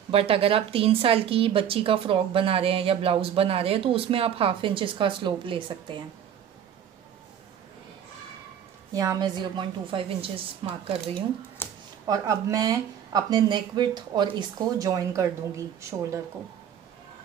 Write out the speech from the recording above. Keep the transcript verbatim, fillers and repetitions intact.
But अगर आप तीन साल की बच्ची का फ्रॉक बना रहे हैं या ब्लाउज़ बना रहे हैं तो उसमें आप हाफ इंच इसका स्लोप ले सकते हैं। यहाँ मैं zero point two five inches mark कर रही हूँ और अब मैं अपने नेक विड्थ और इसको जॉइन कर दूँगी शोल्डर को।